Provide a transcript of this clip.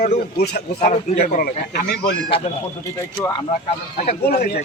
গোছানো ইয়ে করা লাগবে। আমি বলি কাজের পদ্ধতিটা একটু, আমরা কাজের গোল হয়ে যায়।